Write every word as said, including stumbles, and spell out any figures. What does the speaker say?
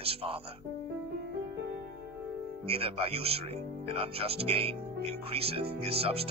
His father. He that by usury and unjust gain increaseth his substance.